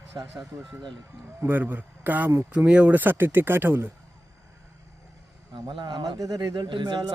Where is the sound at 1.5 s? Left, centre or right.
Right.